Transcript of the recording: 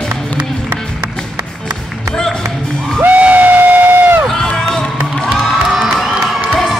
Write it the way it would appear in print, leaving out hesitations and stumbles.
Brooke. Kyle.